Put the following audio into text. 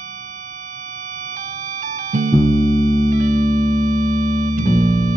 (no speech)